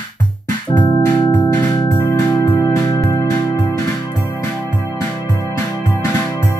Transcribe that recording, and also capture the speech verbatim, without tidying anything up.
(no speech)